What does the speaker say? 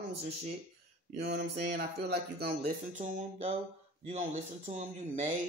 And shit. You know what I'm saying? I feel like you're going to listen to them, though. You're going to listen to them. You may.